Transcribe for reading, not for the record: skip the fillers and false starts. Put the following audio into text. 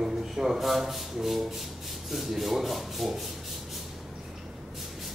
我们需要它有自己流淌处。